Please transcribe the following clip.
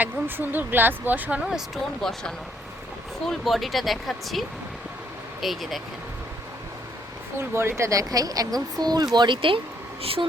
একদম সুন্দর গ্লাস বসানো, স্টোন বসানো। ফুল বডিটা দেখাচ্ছি, এই যে দেখেন ফুল বডিটা দেখাই, একদম ফুল বডিতে।